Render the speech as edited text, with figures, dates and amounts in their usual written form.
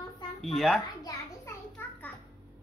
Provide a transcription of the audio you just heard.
Iya. Jadi saya kakak.